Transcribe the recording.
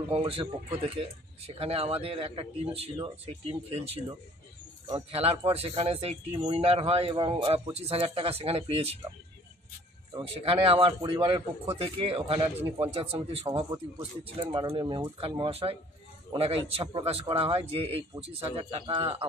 কংগ্রেসের পক্ষ থেকে সেখানে আমাদের একটা টিম ছিল, সেই টিম খেলছিল এবং খেলার পর সেখানে সেই টিম উইনার হয় এবং 25,000 টাকা সেখানে পেয়েছিলাম। এবং সেখানে আমার পরিবারের পক্ষ থেকে ওখানে যিনি পঞ্চায়েত সমিতির সভাপতি উপস্থিত ছিলেন মাননীয় মেহমুদ খান মহাশয়, ওনাকে ইচ্ছা প্রকাশ করা হয় যে এই 25,000 টাকা।